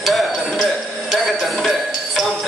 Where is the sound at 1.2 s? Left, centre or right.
Centre.